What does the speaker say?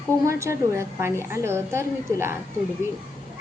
कोमलच्या डोळ्यात पाणी आलं तर मी तुला तुडवीन.